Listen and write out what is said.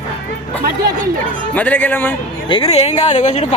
మధ్యలోకి వెళ్ళమ్మా, ఎగురు, ఏం కాదు. చూడు.